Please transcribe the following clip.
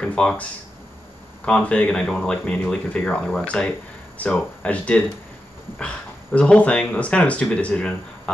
ArkenFox config, and I don't want to like manually configure it on their website. So I just did. It was a whole thing. It was kind of a stupid decision.